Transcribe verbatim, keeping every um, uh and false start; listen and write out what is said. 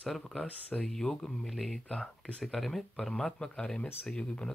सर्व का सहयोग मिलेगा। किसके कार्य में? परमात्मा कार्य में सहयोगी बनो।